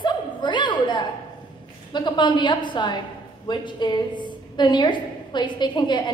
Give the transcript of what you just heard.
So rude! Look up on the upside. Which is? The nearest place they can get.